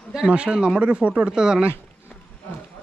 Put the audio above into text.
പക്ഷേ നമ്മുടെ ഒരു ഫോട്ടോ എടുത്ത് തരണേ.